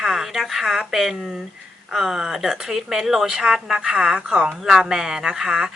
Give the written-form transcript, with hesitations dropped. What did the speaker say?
นี่นะคะเป็นThe Treatment Lotion นะคะของ La Mer นะคะ